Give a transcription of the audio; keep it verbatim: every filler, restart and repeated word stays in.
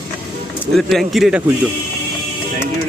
এটা ট্যাঙ্কির এটা খুলছো? ট্যাঙ্কির।